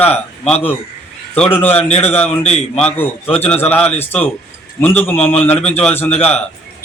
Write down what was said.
మాకు తోడుగా నీడుగా ఉండి మాకు తోచిన సలహాలు ఇస్తూ ముందుకు మమ్మల్ని నడిపించవలసిందిగా.